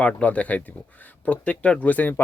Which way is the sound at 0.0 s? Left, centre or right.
Left.